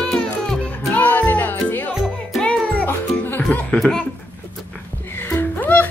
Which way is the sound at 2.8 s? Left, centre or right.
Left.